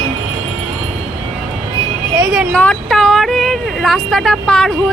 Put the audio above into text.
এই যে নর্থ টাওয়ারের রাস্তাটা পার।